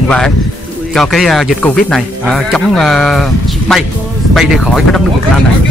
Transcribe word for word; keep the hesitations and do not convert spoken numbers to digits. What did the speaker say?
Vệ cho cái dịch Covid này, à, chống uh, bay bay đi khỏi cái đất nước Việt Nam này.